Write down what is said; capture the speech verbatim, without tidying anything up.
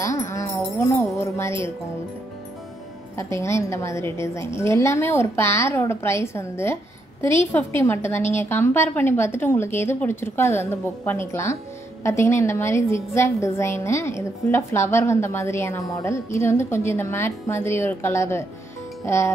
ஒவ்வொன்றும் ஒவ்வொரு மாதிரி இருக்கும் உங்களுக்கு. பார்த்தீங்கன்னா இந்த மாதிரி டிசைன். இது எல்லாமே ஒரு பேரோட ப்ரைஸ் வந்து த்ரீ ஃபிஃப்டி மட்டும்தான். நீங்கள் கம்பேர் பண்ணி பார்த்துட்டு உங்களுக்கு எது பிடிச்சிருக்கோ அதை வந்து புக் பண்ணிக்கலாம். பார்த்தீங்கன்னா இந்த மாதிரி ஜிக்ஸாக் டிசைனு, இது ஃபுல்லாக ஃப்ளவர் வந்த மாதிரியான மாடல். இது வந்து கொஞ்சம் இந்த மேட் மாதிரி ஒரு கலரு.